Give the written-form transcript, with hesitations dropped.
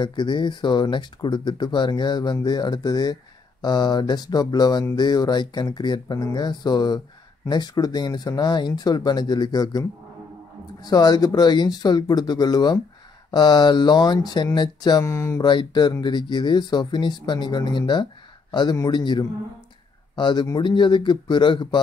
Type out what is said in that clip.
இருக்குது. So next கொடுத்துட்டு பாருங்கள், அது வந்து அடுத்தது டெஸ்க்டாப்பில் வந்து ஒரு ஐக்கன் க்ரியேட் பண்ணுங்கள். ஸோ நெக்ஸ்ட் கொடுத்தீங்கன்னு சொன்னால் இன்ஸ்டால் பண்ண சொல்லி கேட்கும். ஸோ அதுக்கப்புறம் இன்ஸ்டால் கொடுத்து கொள்ளுவோம். லான்ச் NHM ரைட்டர்னு இருக்குது. ஸோ ஃபினிஷ் பண்ணிக்கொண்டீங்கன்னா அது முடிஞ்சிடும். அது முடிஞ்சதுக்கு பிறகு.